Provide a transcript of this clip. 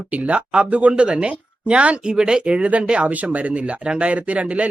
ഇല്ല. അതുകൊണ്ട് തന്നെ ഞാൻ ഇവിടെ എഴുതേണ്ട ആവശ്യം വരുന്നില്ല. 2002-ലെ.